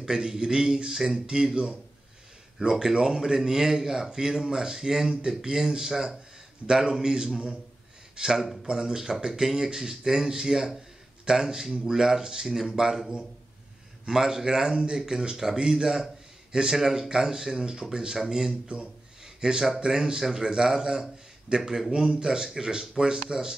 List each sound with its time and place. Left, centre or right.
0.0 s speech: centre
14.0 s speech: centre
17.1 s speech: centre
19.2 s a sound: centre
19.8 s speech: centre